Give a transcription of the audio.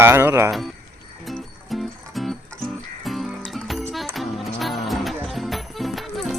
Anu ra.